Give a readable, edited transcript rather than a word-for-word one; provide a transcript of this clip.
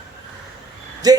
যে।